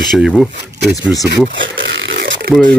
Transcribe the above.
Şeyi bu. Esprisi bu. Burayı